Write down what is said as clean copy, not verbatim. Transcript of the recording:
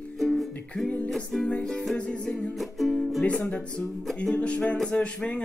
Die Kühe ließen mich für sie singen, ließen dazu ihre Schwänze schwingen.